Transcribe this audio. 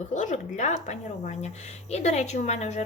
Ложок для панірування. І, до речі, у мене вже